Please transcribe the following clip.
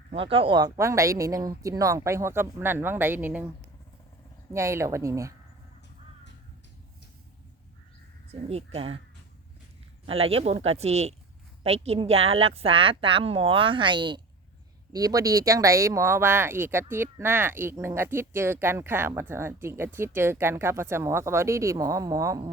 หัวก็ออกว่างใดนี่หนึ่งกินน่องไปหัวก็นั่นว่างใดนี่หนึ่ง ใหญ่แล้ววันนี้แม่ เสียงอีกา อะไรเยอะบนกะจีไปกินยารักษาตามหมอให้ ดีบ่ดีจังใดหมอว่าอีกอาทิตย์หน้าอีก1 อาทิตย์เจอกันค่ะว่าอีกอาทิตย์เจอกันครับภาษาหมอก็บอกดีดีหมอหมอ